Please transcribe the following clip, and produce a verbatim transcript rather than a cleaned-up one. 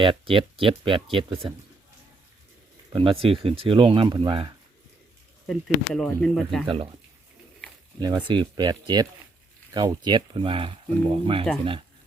ดเจ็ดเจ็ดแปดเจ็ดเปอร์เซ็นต์ เพิ่นว่าซื้อขึ้นซื้อลงน้ำเพิ่นว่า เพิ่นถือตลอดแม่นบ่จ้ะ เพิ่นตลอด เลยว่าซื้อแปดเจ็ด เก้าเจ็ดเพิ่นว่าเพิ่นบอกมาสินะ